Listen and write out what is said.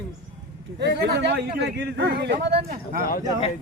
इकडे गेली तरी गेली.